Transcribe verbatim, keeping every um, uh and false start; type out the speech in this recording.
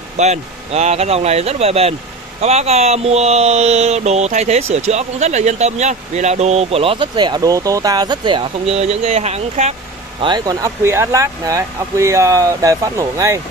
Bền. À, cái dòng này rất là bền. Các bác uh, mua đồ thay thế sửa chữa cũng rất là yên tâm nhá, vì là đồ của nó rất rẻ, đồ Toyota rất rẻ, không như những cái hãng khác. Đấy, còn ắc quy Atlas đấy, ắc quy uh, đề phát nổ ngay.